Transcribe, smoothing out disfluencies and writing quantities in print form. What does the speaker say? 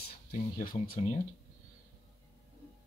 Ding hier funktioniert.